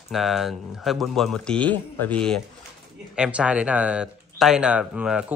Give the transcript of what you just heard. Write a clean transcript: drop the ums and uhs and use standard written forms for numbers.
Là hơi buồn buồn một tí, bởi vì em trai đấy là tay là cũng.